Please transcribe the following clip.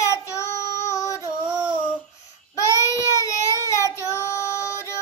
ಚೂರು, ಬೈಯಲಿಲ್ಲ ಚೂರು.